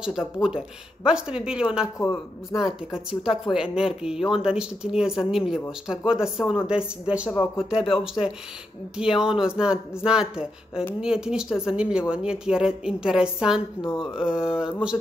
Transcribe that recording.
Će da bude. Baš ste mi bili onako, znate, kad si u takvoj energiji i onda ništa ti nije zanimljivo. Šta god da se ono dešava oko tebe, uopšte ti je ono, znate, nije ti ništa zanimljivo, nije ti interesantno, možda.